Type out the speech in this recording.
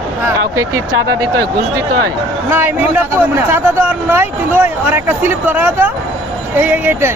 কাউকে কি চাঁদা দিতে হয়, ঘুষ দিতে হয়? না, এমনি চাঁদা দেওয়ার নাই, কিন্তু ওই আর একটা স্লিপ ধরা তো এইটাই।